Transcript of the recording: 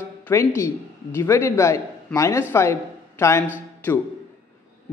20 divided by minus 5 times 2.